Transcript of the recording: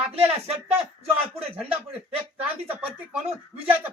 टाकलेला शर्ट जो आहे पुढे झेंडा पुढे एक क्रांतीचं प्रतीक म्हणून, विजयाचं.